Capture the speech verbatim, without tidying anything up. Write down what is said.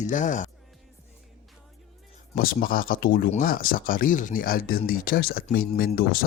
Mas makakatulong nga sa career ni Alden Richards at Maine Mendoza.